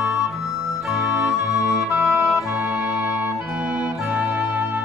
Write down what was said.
(no speech)